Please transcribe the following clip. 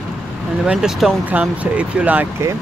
And when the stone comes, if you like it,